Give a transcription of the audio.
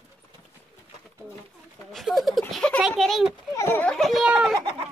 Try getting. Yeah.